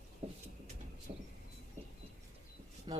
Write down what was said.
На.